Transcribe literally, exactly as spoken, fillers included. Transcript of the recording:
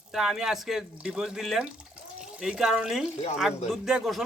তা আমি আজকে ডিভোর্স দিলাম এই কারণেই, আর দুধ দিয়ে গোসল।